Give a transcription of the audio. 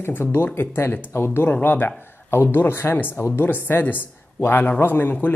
في الدور الثالث أو الدور الرابع أو الدور الخامس أو الدور السادس، وعلى الرغم من كل.